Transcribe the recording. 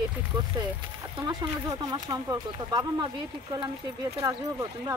ঠিক করছে, আর তোমার সঙ্গে যেহেতু আমার সম্পর্ক, তো বাবা মা বিয়ে ঠিক করলে আমি সেই বিয়েতে রাজি হবো? তুমি।